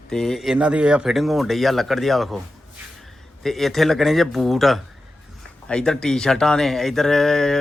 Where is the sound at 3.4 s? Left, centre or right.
Centre.